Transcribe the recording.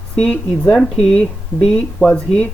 C, isn't he. D, was he.